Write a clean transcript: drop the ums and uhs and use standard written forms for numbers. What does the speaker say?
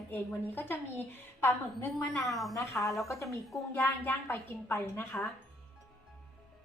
เองวันนี้ก็จะมีปลาหมึกนึ่งมะนาวนะคะแล้วก็จะมีกุ้งย่างย่างไปกินไปนะคะ